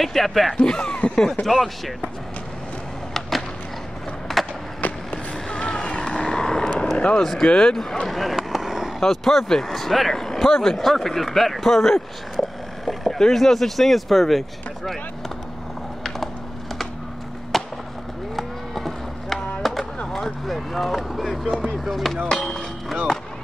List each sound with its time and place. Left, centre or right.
0.0 s speech: centre
0.7 s speech: left
0.9 s speech: left
1.4 s speech: centre
3.2 s skateboard: centre
4.8 s skateboard: left
5.6 s vehicle: left
7.2 s speech: centre
7.7 s speech: centre
8.4 s a sound: centre
9.0 s speech: centre
17.5 s skateboard: centre
18.3 s a sound: centre
20.1 s speech: centre